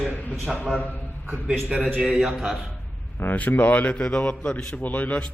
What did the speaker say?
Bıçaklar 45 dereceye yatar. Ha, şimdi alet edevatlar işi kolaylaştı.